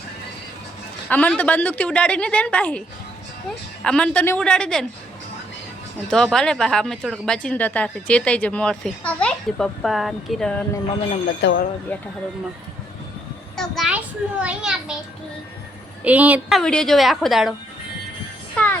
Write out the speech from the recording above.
અમન તો બંદૂકથી ઉડાડી નહીં દે ને પાહી? અમન તો નહીં ઉડાડી દે ને? તો ભલે પાહા, અમે થોડુંક બચીને રહેતા હતી, ચેતાઈ જ મોરથી. હવે પપ્પા ને કિરણ ને મમ્મી ને બધા વાળવા બેઠા રૂમમાં. તો ગાઈસ, હું અહીંયા બેઠી. એ વિડીયો જોવે આખો દાડો.